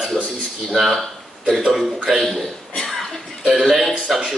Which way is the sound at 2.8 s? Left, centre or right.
Centre.